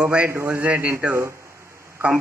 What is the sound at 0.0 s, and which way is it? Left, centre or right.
Speech, right.